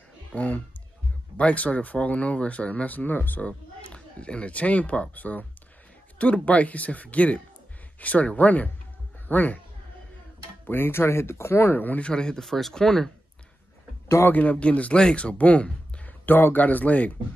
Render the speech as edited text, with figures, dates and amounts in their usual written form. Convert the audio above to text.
Boom. Bike started falling over and started messing up. So, and the chain popped. So, he threw the bike. He said, forget it. He started running, running. But then he tried to hit the corner. When he tried to hit the first corner, dog ended up getting his leg. So, boom. Dog got his leg.